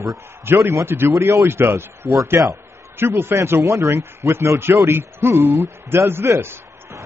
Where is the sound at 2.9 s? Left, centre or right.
Right.